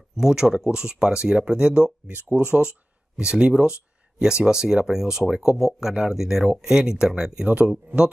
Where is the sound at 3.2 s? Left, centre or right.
Centre.